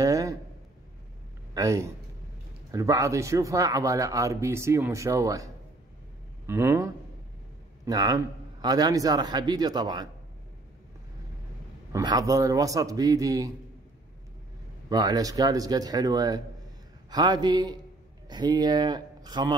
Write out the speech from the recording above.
اي البعض يشوفها عباله RBC مشوه، مو؟ نعم، هذا أنا زارعها بيدي طبعا، محضر الوسط بيدي. باع الاشكال إيش قد حلوة. هذه هي.